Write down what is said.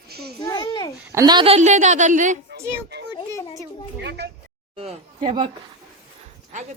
आणि दादाला दे, दादाला दे. ते बघ.